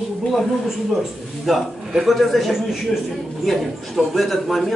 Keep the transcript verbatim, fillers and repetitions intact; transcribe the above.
Было одно государство. Да. Так вот это значит, Разные части. Нет, нет, что в этот момент.